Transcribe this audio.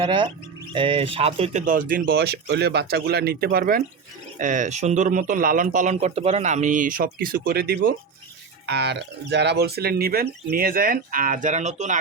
আপনারা 7 হইতে 10 দিন বয়স হলে বাচ্চাগুলা নিতে পারবেন, সুন্দর মতন লালন পালন করতে পারেন। আমি সব কিছু করে দিব। আর যারা বলছিলেন নিবেন, নিয়ে যান। আর যারা নতুন।